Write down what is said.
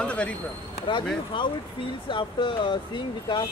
Very proud. Rajiv, how it feels after seeing Vikas?